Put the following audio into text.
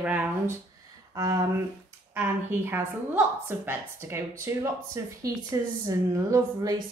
Round. And he has lots of beds to go to, lots of heaters and lovely